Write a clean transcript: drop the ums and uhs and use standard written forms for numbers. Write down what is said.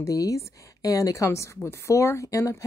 These, and it comes with 4 in a